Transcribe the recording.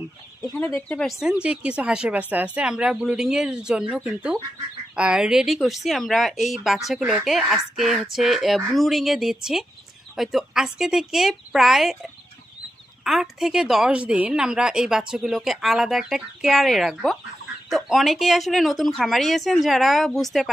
এখানে দেখতে পাচ্ছেন যে কিছু হাঁসের বাচ্চা আছে। আমরা ব্লুডিংয়ের জন্য কিন্তু রেডি করছি। আমরা এই বাচ্চাগুলোকে আজকে হচ্ছে ব্লুডিংয়ে দিচ্ছি। হয়তো আজকে থেকে প্রায় 8 থেকে 10 দিন আমরা এই বাচ্চাগুলোকে আলাদা একটা কেয়ারে রাখবো। তো অনেকেই আসলে নতুন খামারি আছেন যারা বুঝতে